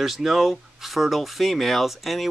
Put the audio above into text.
There's no fertile females anywhere.